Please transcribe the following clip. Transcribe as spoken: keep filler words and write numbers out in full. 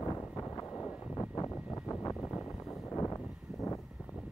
(no speech)